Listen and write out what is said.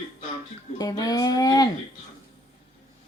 เซเว่น